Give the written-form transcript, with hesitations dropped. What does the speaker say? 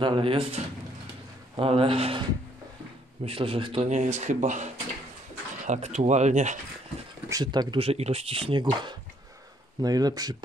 Dalej jest, ale myślę, że to nie jest chyba aktualnie przy tak dużej ilości śniegu najlepszy.